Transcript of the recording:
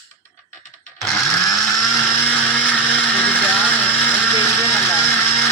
ധൈര്യം കണ്ടോ?